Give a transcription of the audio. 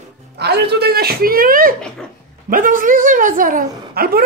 Ale tutaj na świnie będą zlizywać zaraz. Albo